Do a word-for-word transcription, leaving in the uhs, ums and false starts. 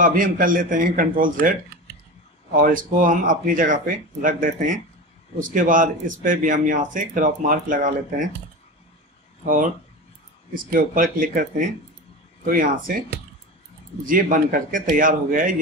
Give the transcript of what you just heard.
अभी हम कर लेते हैं कंट्रोल जेड और इसको हम अपनी जगह पे रख देते हैं। उसके बाद इस पर भी हम यहाँ से क्रॉप मार्क लगा लेते हैं और इसके ऊपर क्लिक करते हैं तो यहाँ से ये बन करके तैयार हो गया है।